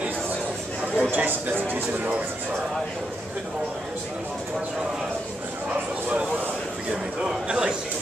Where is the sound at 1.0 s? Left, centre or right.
Right.